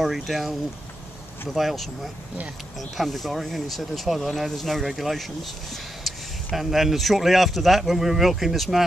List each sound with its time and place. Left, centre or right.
0.0 s speech: centre
3.0 s speech: centre